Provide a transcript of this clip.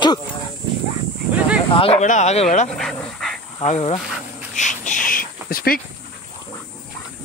आगे बढ़ा, आगे बढ़ा, आगे बढ़ा। स्पीक।